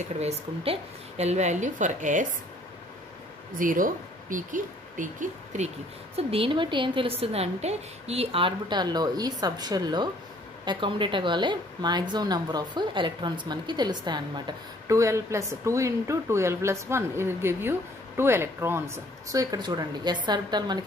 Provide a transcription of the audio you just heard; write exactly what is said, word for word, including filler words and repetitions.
ఇక్కడ వేసుకుంటే L value for S zero పీకి టీకి త్రీకి. సో దీన్ని బట్టి ఏం తెలుస్తుంది అంటే ఈ ఆర్బిటాల్లో ఈ సబ్షెల్లో అకామిడేట్ అవ్వాలి maximum number of electrons మనకి తెలుస్తాయి అన్నమాట. Two L plus two into two L plus one ఇది give you two electrons. So ఇక్కడ చూడండి ఎస్ ఆర్బిటాల్ మనకి.